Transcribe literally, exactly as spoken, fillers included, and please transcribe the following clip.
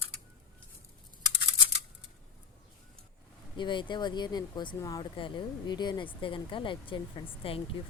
ఇవైతే ఉదయం నేను కోసిన మామిడికాయలు. వీడియో నచ్చితే కనుక లైక్ చేయండి friends. Thank you.